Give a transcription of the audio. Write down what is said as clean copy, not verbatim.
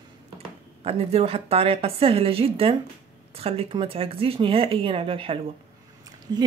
غادي ندير واحد الطريقة سهلة جدا تخليك ما تعكزيش نهائيا على الحلوى. اللي.